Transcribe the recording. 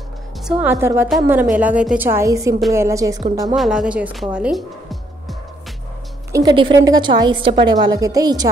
So ఆ తర్వాత మనం ఎలాగైతే చాయ్ సింపుల్గా ఎలా చేసుకుంటామో అలాగే చేసుకోవాలి. ఇంకా డిఫరెంట్గా చాయ్ ఇష్టపడే వాళ్ళకైతే ఈ